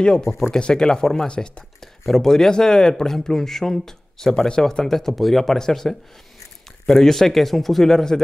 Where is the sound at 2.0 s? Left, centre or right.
Centre.